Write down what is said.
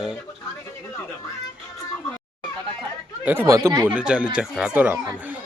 તે તો બધું બોલે ચાલે ઝઘડા તો રાખવાના.